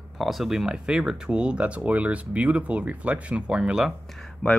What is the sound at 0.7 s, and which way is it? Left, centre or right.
Speech, centre.